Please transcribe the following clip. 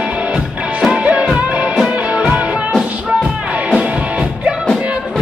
Second.